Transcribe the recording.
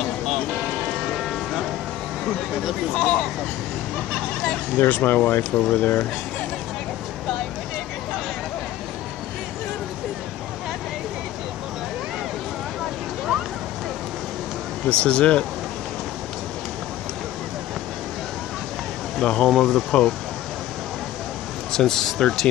There's my wife over there. This is it. The home of the Pope since 13.